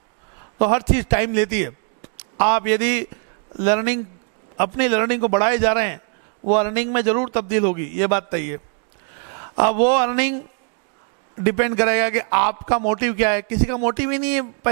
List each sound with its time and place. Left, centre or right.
0.6 s a man's voice: centre
11.4 s a man's voice: centre